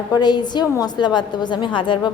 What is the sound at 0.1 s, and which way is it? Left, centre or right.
A woman's voice, centre.